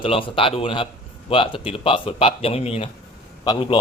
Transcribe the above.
จะลองสตาร์ทดูนะครับ ว่าจะติดหรือเปล่าส่วนปลั๊กยังไม่มีนะปลั๊กลูกหลอด